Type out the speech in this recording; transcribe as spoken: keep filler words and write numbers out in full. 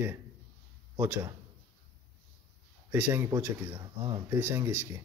Poça. Peşengi poça kiza. Anam peşengeşki.